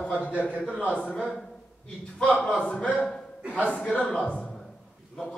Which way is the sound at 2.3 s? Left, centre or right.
Left.